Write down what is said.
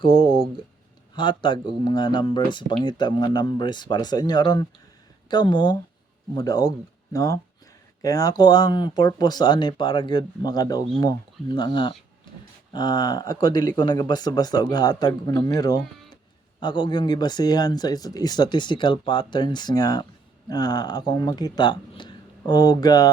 Ko og hatag og mga numbers, pangita mga numbers para sa inyo aron kamo modaog, no? Kaya nga ako ang purpose sa ani para gyud makadaog mo na nga ako dili ko nagabasta-basta og hatag og numero. Ako gyung gibasihan sa statistical patterns nga akong makita og.